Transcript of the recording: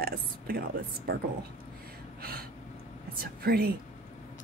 Look at all this sparkle. That's so pretty.